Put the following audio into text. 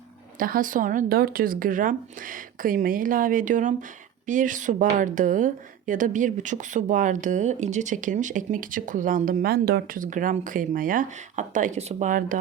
Daha sonra 400 gram kıymayı ilave ediyorum. 1 su bardağı ya da 1,5 su bardağı ince çekilmiş ekmek içi kullandım ben 400 gram kıymaya. Hatta 2 su bardağı.